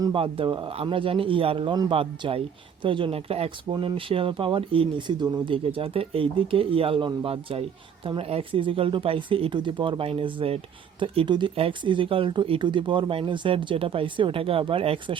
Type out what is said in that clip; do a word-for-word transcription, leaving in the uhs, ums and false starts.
বাদ দেওয়া আমরা জানি ই আর লন বাদ যায় তো এই জন্য একটা এক্সপোনেনশিয়াল পাওয়ার ই নিছি দুনো দিকে যাতে এই দিকে ই আর লন বাদ যায় তো আমরা x is equal to পাইছি e to the power minus z তো e to the x is equal to e to the power minus z যেটা পাইছি ওটাকে আবার এক্স এর।